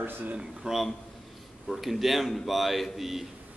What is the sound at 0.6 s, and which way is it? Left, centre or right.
Speech, centre.